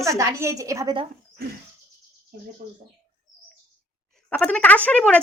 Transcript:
দাঁড়িয়ে যে এভাবে দাও, এভাবে পরবো। পাপা, তুমি কার শাড়ি পরেছো?